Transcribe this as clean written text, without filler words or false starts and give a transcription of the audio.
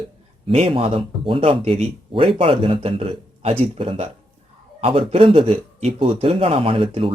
மே மாதம் 1ஆம் தேதி உழைப்பாளர் தினத்தன்று அஜித் பிறந்தார். அவர் பிறந்தது இப்போது தெலுங்கானா மாநிலத்தில் உள்ள.